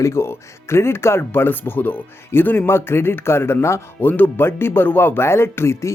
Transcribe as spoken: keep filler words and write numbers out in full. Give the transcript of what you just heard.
Credit card ಬಳಸಬಹುದು. ಇದು ನಿಮ್ಮ ಕ್ರೆಡಿಟ್ ಕಾರ್ಡ್ ಅನ್ನ ಒಂದು ಬಡ್ಡಿ ಬರುವ ವ್ಯಾಲೆಟ್ ರೀತಿ.